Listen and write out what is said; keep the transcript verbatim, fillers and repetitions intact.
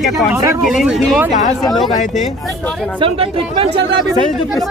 क्या contract killing थी, कहाँ से लोग आए थे? सर, उनका ट्रीटमेंट चल रहा है अभी। सर, जो।